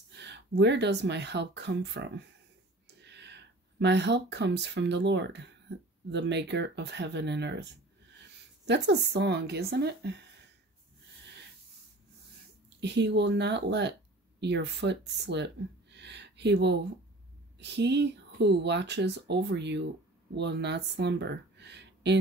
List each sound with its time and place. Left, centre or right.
0.1 s speech: right
8.6 s speech: right
12.6 s speech: right